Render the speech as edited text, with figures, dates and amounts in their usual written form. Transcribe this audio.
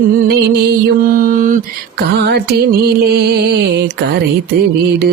என்னை நீயும் காற்றினிலே கரைத்து விடு.